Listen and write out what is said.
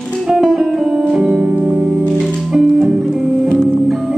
(no speech)